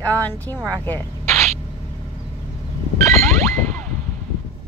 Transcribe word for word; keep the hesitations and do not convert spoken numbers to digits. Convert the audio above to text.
On Team Rocket.